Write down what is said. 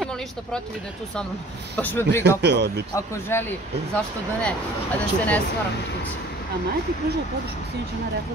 Imala ništa protiv i da je tu sa mnom. Baš me briga ako želi, zašto da ne, a da se ne smara kod kuće. A Maja ti pružila podršku sinoć, ona rekla.